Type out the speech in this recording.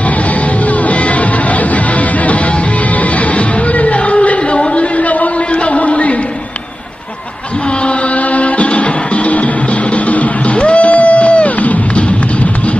Lonely, lonely, lonely, lonely, lonely.